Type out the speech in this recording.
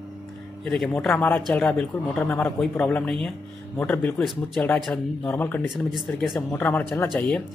ये देखिए मोटर हमारा चल रहा है बिल्कुल, मोटर में हमारा कोई प्रॉब्लम नहीं है, मोटर बिल्कुल स्मूथ चल रहा है। नॉर्मल कंडीशन में जिस तरीके से मोटर हमारा चलना चाहिए।